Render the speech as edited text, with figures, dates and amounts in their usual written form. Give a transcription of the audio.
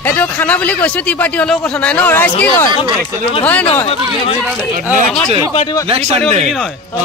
সেইটো খানা বুলি কৈছো, টি পাৰ্টি হ'লেও কথা নাই ন ৰাইজ, কি কয়, হয় নহয়? Next Sunday.